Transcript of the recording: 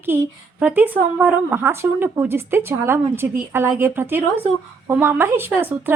ప్రతి సోమవారం మహాశివుణ్ణి పూజిస్తే చాలా మంచిది. అలాగే ప్రతిరోజు ఉమామహేశ్వర సూత్ర.